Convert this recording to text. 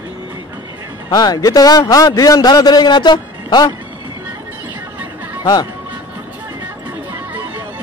ହଁ, ଗୀତ ଗା। ହଁ, ଦି ଜଣ ଧରା ଧରି ହେଇକି ନାଚ। ହଁ।